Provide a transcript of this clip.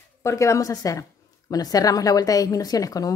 Porque vamos a hacer, bueno, cerramos la vuelta de disminuciones con un